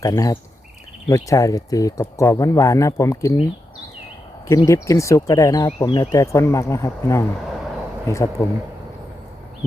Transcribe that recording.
กันนะครับ รสชาติก็จีกรอบๆหวานๆนะผมกินดิบกินสุกก็ได้นะครับผมแล้วแต่คนมักนะครับพี่น้อง นี่ครับผม